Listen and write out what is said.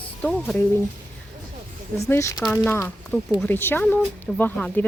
100 гривень. Знижка на крупу гречану, вага.